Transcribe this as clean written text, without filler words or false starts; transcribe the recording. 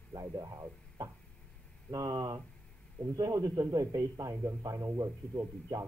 来的还要大。那我们最后就针对 baseline 跟 final work 去做比较。